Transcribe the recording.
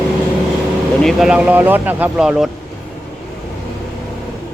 ตัวนี้กำลังรอรถนะครับ รอรถ